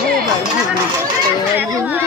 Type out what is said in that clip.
এবার ঘুগনি। তো ঘুগনি।